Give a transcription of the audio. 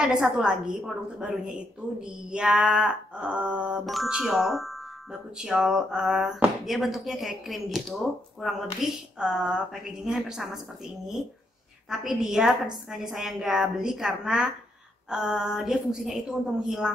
Ada satu lagi produk terbarunya itu dia Bakuchiol. Bakuchiol dia bentuknya kayak krim gitu, kurang lebih packagingnya hampir sama seperti ini. Tapi dia sengaja saya nggak beli karena dia fungsinya itu untuk